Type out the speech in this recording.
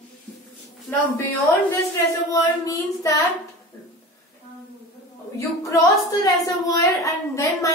Now beyond this reservoir means that you cross the reservoir and then